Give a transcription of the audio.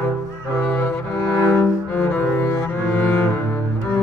(no speech)